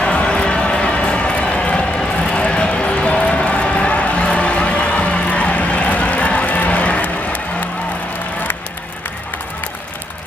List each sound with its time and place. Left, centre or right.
0.0 s run: left